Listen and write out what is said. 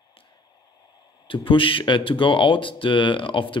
To push, to go out of the